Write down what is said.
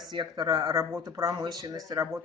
Сектора, работу промышленности, работу.